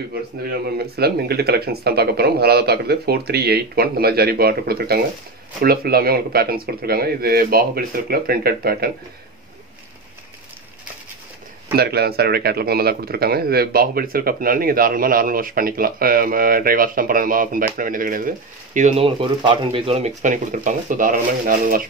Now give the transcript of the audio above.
இந்த வீடியோ நம்ம சில மிங்கிள்டு கலெக்ஷன்ஸ் தான் பார்க்க போகிறோம். முதலாவது பார்க்குறது 4381. இந்த மாதிரி ஜரி பார்டர் கொடுத்துருக்காங்க. உள்ள ஃபுல்லாமே உங்களுக்கு பேட்டர்ன்ஸ் கொடுத்துருக்காங்க. இது பாகுபலி சில்கில் பிரிண்டட் பேட்டர்ன். இந்த இருக்கிற சாரோட கேட்டலாக் நம்ம தான் கொடுத்துருக்காங்க. இது பாகுபலி சில்க் அப்படின்னாலும் நீங்கள் தாராளமாக நார்மல் வாஷ் பண்ணிக்கலாம். ட்ரை வாஷ் தான் பண்ணணுமா அப்படின்னு பயப்பட வேண்டியது கிடையாது. இது வந்து உங்களுக்கு ஒரு காட்டன் பேஸோட மிக்ஸ் பண்ணி கொடுத்துருப்பாங்க. ஸோ தாராளமாக நீங்கள் நார்மல் வாஷ்.